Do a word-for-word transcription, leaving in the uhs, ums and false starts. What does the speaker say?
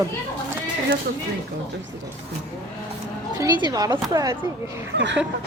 틀렸었으니까 어쩔 수가 없어. 틀리지 말았어야지.